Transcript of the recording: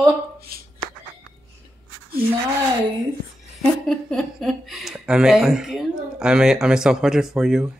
Nice. Thank you. I made some portrait for you.